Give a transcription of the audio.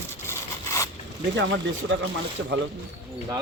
দেখি আমার 150 টাকার মালের চেয়ে ভালো কি।